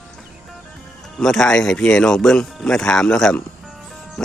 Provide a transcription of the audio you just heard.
มาถ่ายให้พี่ให้น้องเบิ้งมาถามเนาะครับ